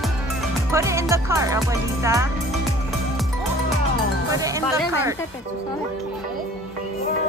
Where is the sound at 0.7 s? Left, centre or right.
Centre.